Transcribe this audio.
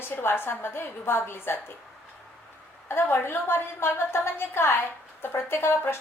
वारसांमध्ये विभागली जाते. आता वडिलोपार्जित मालमत्ता म्हणजे काय? तर प्रत्येकाला प्रश्न.